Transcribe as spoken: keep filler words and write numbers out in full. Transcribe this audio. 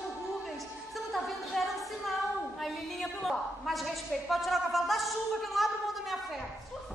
Rubens. Você não tá vendo, Vera, é um sinal. Ai, Lilinha, pelo... Ó, mais respeito. Pode tirar o cavalo da chuva que eu não abro mão da minha fé.